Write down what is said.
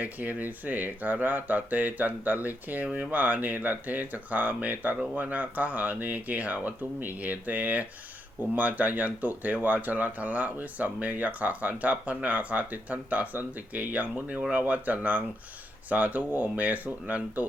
girisikharataṭe cantalikkhe vimāne, daṭṭhe ca gāme taruvanagahane gehavatthumhi khette, bhummā cāyantu devā jalathalavisame yakkhagandhabbanāgā, tiṭṭhantā santike yaṃ munivaravacanaṃ sādhavo me suṇantu.